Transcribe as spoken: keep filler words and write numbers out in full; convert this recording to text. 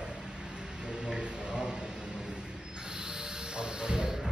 Должна.